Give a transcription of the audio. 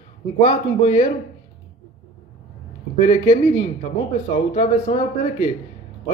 Um quarto, um banheiro, o Perequê Mirim, tá bom, pessoal? O travessão é o Perequê.